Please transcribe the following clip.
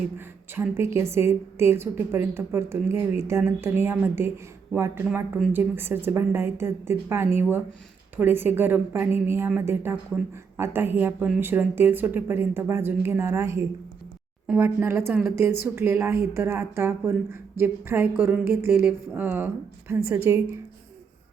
छानपैकी असे तेल सुटेपर्यंत परतून घ्यावे. त्यानंतर यामध्ये वाटण वाटून जे मिक्सरचं भांडं आहे त्यातील पाणी व थोडेसे गरम पाणी मी यामध्ये टाकून आता हे आपण मिश्रण तेल सुटेपर्यंत भाजून घेणार आहे. वाटणाला चांगलं तेल सुटलेलं आहे. तर आता आपण जे फ्राय करून घेतलेले फणसाचे.